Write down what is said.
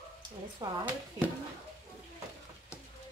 Olha só, a árvore firme.